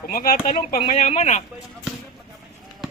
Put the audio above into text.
Kumakatalong pang mayaman ah.